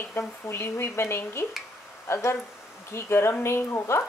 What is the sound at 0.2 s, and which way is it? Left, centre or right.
Speech, left.